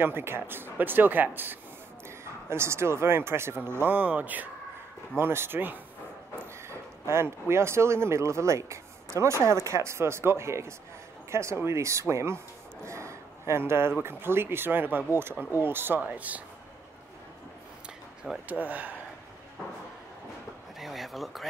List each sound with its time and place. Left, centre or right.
0.0 s speech: right
2.0 s speech: right
18.5 s speech: right
20.8 s a sound: centre